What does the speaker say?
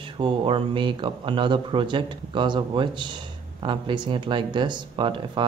Show or make up another project, because of which I'm placing it like this. But if